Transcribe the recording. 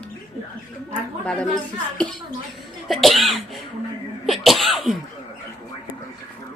বাদামের।